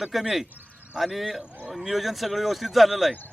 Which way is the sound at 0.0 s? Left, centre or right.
Centre.